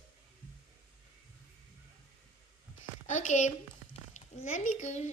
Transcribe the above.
Okay, let me go.